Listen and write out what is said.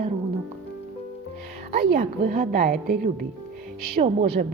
Подарунок. А як ви гадаєте, любі, що може